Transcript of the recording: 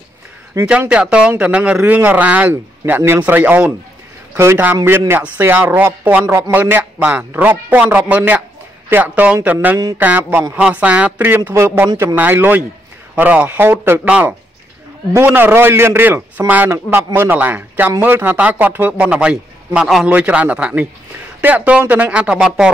អញ្ចឹងតាក់ទងទៅនឹងរឿងរ៉ាវអ្នកនាងស្រីអូន ឃើញថាមានអ្នក share រាប់ពាន់រាប់ម៉ឺនអ្នក បាទ រាប់ពាន់រាប់ម៉ឺនអ្នក តាក់ទងទៅនឹងការបង្ហោះសារត្រៀមធ្វើបុណ្យចំណាយលុយរហូតទៅដល់400លានរៀល ស្មើនឹង100,000ដុល្លារ។ ចាំមើលថាតើគាត់ធ្វើបុណ្យអ្វីបានអស់លុយច្រើនដល់ថ្នាក់នេះ។ តាក់ទងទៅនឹងអត្ថបទព័ត៌